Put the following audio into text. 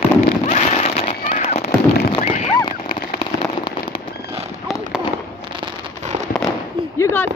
You guys.